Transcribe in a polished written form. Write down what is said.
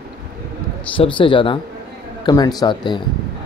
सबसे ज़्यादा कमेंट्स आते हैं।